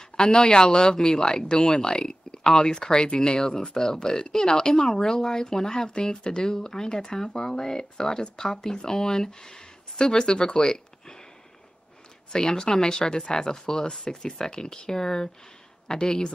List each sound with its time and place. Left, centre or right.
0.0 s speech: left
1.6 s speech: centre
1.9 s speech: left
12.5 s speech: left